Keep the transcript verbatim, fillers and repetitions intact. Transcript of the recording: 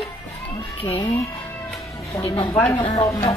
Oke. Jadi nanti kita.